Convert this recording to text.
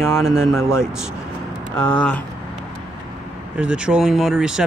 On, and then my lights. There's the trolling motor receptacle.